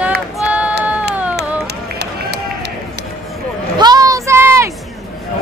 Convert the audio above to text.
Whoa! Halsey!